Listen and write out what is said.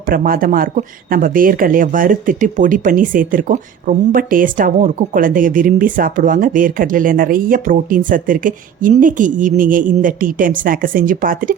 பிரமாதமாக இருக்கும். நம்ம வேர்க்கடலையை வறுத்துட்டு பொடி பண்ணி சேர்த்துருக்கோம். ரொம்ப டேஸ்ட்டாகவும் இருக்கும். குழந்தைங்க விரும்பி சாப்பிடுவாங்க. வேர்க்கடலையில் நிறைய ப்ரோட்டீன் சத்து இருக்குது. இன்றைக்கி ஈவினிங்கே இந்த டீ டைம் ஸ்நாக்கை செஞ்சு பார்த்துட்டு.